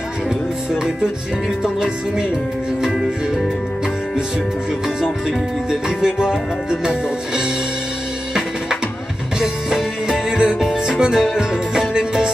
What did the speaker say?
Je me ferai petit, tendre et soumis, je vous le jure. Monsieur, je vous en prie, délivrez-moi de ma torture. J'ai pris le petit bonheur, je l'ai mis.